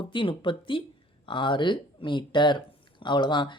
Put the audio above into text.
136 metre. அவ்வளோதான்.